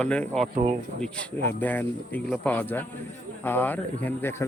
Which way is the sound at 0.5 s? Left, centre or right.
Right.